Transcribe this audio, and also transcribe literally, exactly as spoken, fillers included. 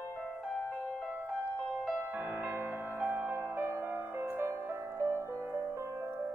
(no speech)